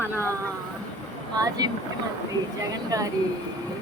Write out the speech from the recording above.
మన మాజీ ముఖ్యమంత్రి జగన్ గారి.